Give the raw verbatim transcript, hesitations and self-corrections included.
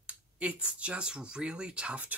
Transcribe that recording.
It's just really tough to